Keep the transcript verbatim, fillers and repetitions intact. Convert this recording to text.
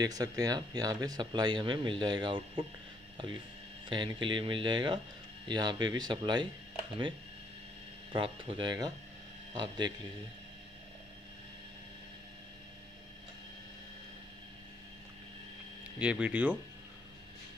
देख सकते हैं आप, यहाँ पे सप्लाई हमें मिल जाएगा आउटपुट, अभी फैन के लिए मिल जाएगा, यहाँ पे भी सप्लाई हमें प्राप्त हो जाएगा। आप देख लीजिए। ये वीडियो।